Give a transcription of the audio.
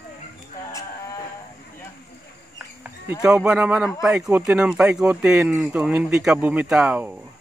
Ikaw ba naman ang paikutin ng paikutin kung hindi ka bumitaw?